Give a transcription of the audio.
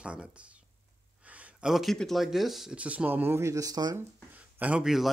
Planet. I will keep it like this. It's a small movie this time. I hope you like.